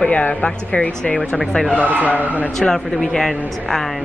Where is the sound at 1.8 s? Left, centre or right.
Right.